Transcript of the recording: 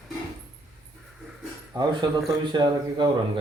औषधाचा विषय आला की गावरान.